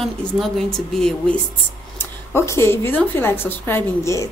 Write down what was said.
Is not going to be a waste. Okay, if you don't feel like subscribing yet,